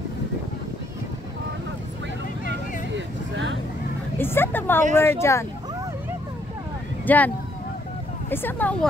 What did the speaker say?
Is that the Mower, John? John, is that Mower?